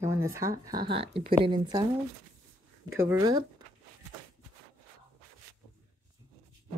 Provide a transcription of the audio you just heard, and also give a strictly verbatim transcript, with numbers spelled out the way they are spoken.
And when it's hot, hot, hot, you put it inside, cover up.